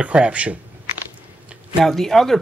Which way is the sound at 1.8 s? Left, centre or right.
Centre.